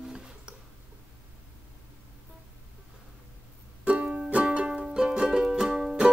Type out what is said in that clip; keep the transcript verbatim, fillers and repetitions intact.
(no speech)